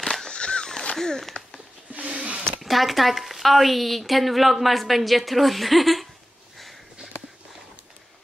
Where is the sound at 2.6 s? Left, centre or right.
Centre.